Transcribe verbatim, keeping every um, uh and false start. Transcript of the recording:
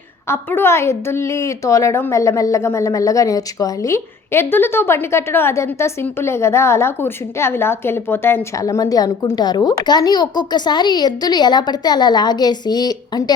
అప్పుడు ఆ ఎద్దుల్ని తోలడం మెల్లమెల్లగా మెల్లమెల్లగా నేర్చుకోవాలి. ఎద్దులతో బండి కట్టడం అదంతా సింపులే కదా, అలా కూర్చుంటే అవి లాక్కెళ్ళిపోతాయని చాలామంది అనుకుంటారు. కానీ ఒక్కొక్కసారి ఎద్దులు ఎలా పడితే అలా లాగేసి, అంటే.